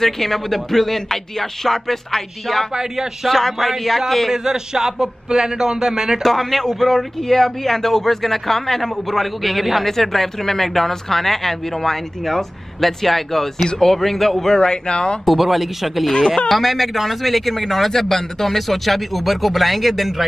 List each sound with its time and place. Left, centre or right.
0.0 s a man's voice: centre
2.7 s speech: centre
3.3 s speech: centre
4.3 s speech: centre
6.2 s a man's voice: centre
14.5 s speech: left
15.2 s speech: centre
16.1 s a man's voice: centre
16.4 s speech: centre